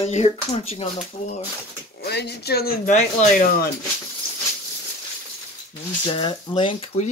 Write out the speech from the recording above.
You hear crunching on the floor. Why did you turn the nightlight on? What is that? Link, what are